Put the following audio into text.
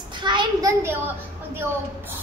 Time, then they will.